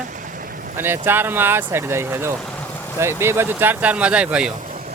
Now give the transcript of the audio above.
અને ચારમાં આ સાઈડ જાય છે. જો, બે બાજુ ચાર ચારમાં જાય ભાઈઓ.